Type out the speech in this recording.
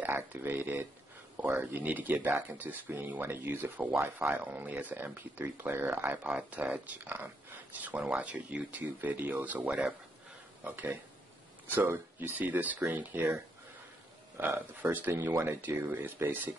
Activate it, or you need to get back into the screen, you want to use it for Wi-Fi only as an MP3 player, iPod Touch, just want to watch your YouTube videos or whatever. Okay, so you see this screen here. The first thing you want to do is basically